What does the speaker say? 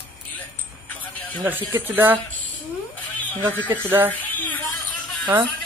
Tinggal sikit sudah. Tinggal sikit sudah. Hah?